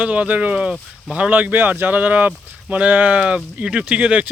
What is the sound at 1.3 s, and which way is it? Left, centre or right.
Speech, right.